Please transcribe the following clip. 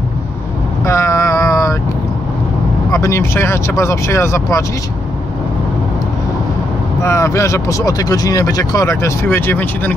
Aby nim przejechać, trzeba za przejazd zapłacić. Wiem, że o tej godzinie będzie korek, to jest Freeway 9 1.